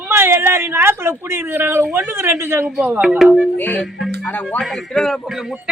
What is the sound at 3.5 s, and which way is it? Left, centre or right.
Speech, left.